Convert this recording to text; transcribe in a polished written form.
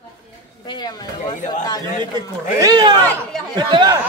Espérame, lo voy a soltar. Tiene que correr. ¡Mira! ¡Que te va!